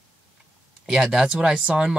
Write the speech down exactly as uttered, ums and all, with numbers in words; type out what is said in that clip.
Yeah, that's what I saw in my